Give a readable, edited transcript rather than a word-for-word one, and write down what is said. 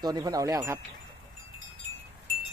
ตัวนี้เพิ่นเอาแล้วครับ